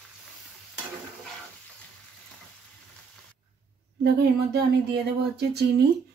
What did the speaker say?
দেখো এর মধ্যে আমি দিয়ে দেবো হচ্ছে চিনি।